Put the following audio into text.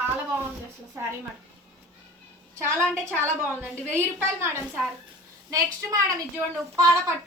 చాలా బాగుంది అసలు శారీ మేడం, చాలా అంటే చాలా బాగుందండి. 1000 రూపాయలు madam sari. Next madam ఇది చూడండి, ఉప్పాడ పట్టు.